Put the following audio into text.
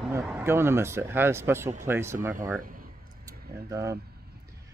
I'm going to miss it. Had a special place in my heart. And